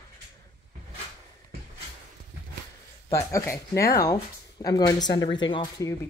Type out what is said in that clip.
But okay, now I'm going to send everything off to you.